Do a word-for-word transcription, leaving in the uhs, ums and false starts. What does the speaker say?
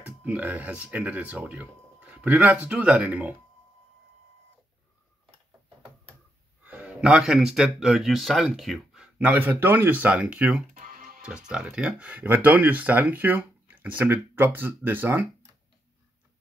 Uh, has ended its audio. But you don't have to do that anymore. Now I can instead uh, use Silent Q. Now if I don't use Silent Q, just start it here. If I don't use Silent Q and simply drop this on,